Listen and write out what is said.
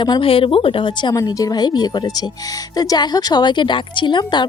আমার ভাইয়ের বউ, ওটা হচ্ছে আমার নিজের ভাই বিয়ে করেছে। তো যাই হোক, সবাইকে ডাকছিলাম।